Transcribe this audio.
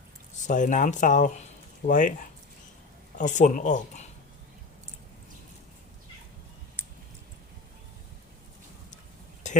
ใส่น้ำซาวไว้ เอาฝุ่นออก เท